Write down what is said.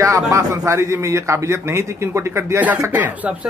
क्या अब्बास अंसारी जी में ये काबिलियत नहीं थी कि इनको टिकट दिया जा सके? सबसे।